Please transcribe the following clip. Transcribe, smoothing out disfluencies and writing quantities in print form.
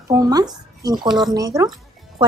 Pumas en color negro,